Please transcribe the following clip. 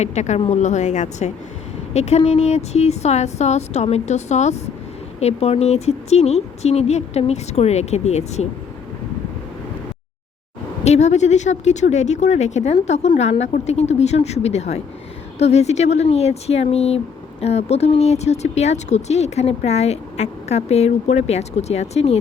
টাকার মূল্য হয়ে গেছে। এখানে নিয়েছি soya sauce, tomato sauce, এরপর নিয়েছি চিনি, চিনি দিয়ে একটা মিক্সড করে রেখে দিয়েছি। এভাবে যদি সব কিছু রেডি করে রেখে দেন তখন রান্না করতে কিন্তু ভীষণ সুবিধে হয়। তো ভেজিটেবলে নিয়েছি আমি, প্রথমে নিয়েছি হচ্ছে পেঁয়াজ কুচি, এখানে প্রায় 1 কাপের উপরে পেঁয়াজ কুচি আছে। নিয়ে।